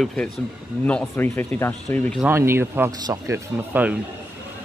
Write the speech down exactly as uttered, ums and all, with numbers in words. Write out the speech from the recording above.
Hope it's not a three fifty dash two because I need a plug socket for my phone.